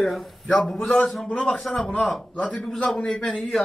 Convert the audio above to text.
Ya. Ya bu buzağı sen buna baksana buna. Zaten bir buzağı bunun ekmeğini iyi ya.